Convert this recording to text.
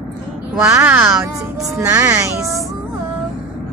Wow, it's nice.